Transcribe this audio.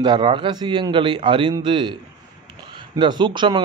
இந்த ரகசியங்களை அறிந்து இந்த சூக்ஷம.